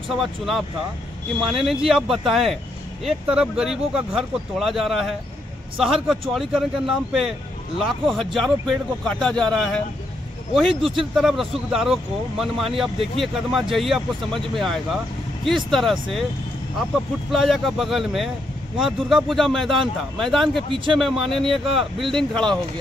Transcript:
लोकसभा चुनाव था कि माननीय जी आप बताएं, एक तरफ गरीबों का घर को तोड़ा जा रहा है, शहर को चौड़ीकरण के नाम पे लाखों हजारों पेड़ को काटा जा रहा है, वहीं दूसरी तरफ रसूखदारों को मनमानी। आप देखिए कदमा जाइए, आपको समझ में आएगा किस तरह से आपका फुट प्लाजा का बगल में वहाँ दुर्गा पूजा मैदान था, मैदान के पीछे में माननीय का बिल्डिंग खड़ा हो गया।